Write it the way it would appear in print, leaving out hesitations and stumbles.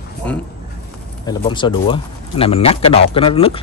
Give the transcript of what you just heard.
Ừ. Đây là bông so đũa. Cái này mình ngắt cái đọt cái nó nứt.